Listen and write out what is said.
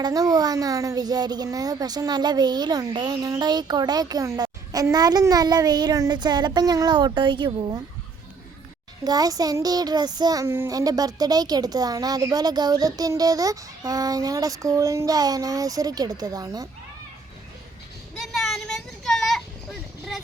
നടന്നു പോകാമെന്നാണ് വിചാരിക്കുന്നത്. പക്ഷെ നല്ല വെയിലുണ്ട്. ഞങ്ങളുടെ ഈ കുടയൊക്കെ ഉണ്ട്, എന്നാലും നല്ല വെയിലുണ്ട്. ചിലപ്പം ഞങ്ങൾ ഓട്ടോയ്ക്ക് പോവും. ഗായ്സ്, എന്റെ ഈ ഡ്രസ്സ് എന്റെ ബർത്ത്ഡേക്ക് എടുത്തതാണ്. അതുപോലെ ഗൗതത്തിന്റേത് ഞങ്ങളുടെ സ്കൂളിന്റെ ആനിവേഴ്സറിക്ക് എടുത്തതാണ്. ഇതെന്റെ ആനിവേഴ്സറിക്കുള്ള.